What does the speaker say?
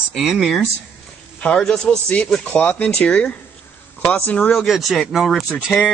And mirrors. Power adjustable seat with cloth interior. Cloth's in real good shape, no rips or tears.